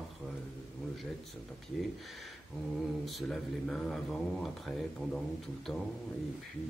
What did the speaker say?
On le jette, ce papier. On se lave les mains avant, après, pendant, tout le temps. Et puis